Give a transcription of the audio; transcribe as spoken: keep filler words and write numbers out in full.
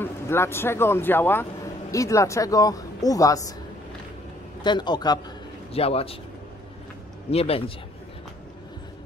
Dlaczego on działa i dlaczego u Was ten okap działać nie będzie.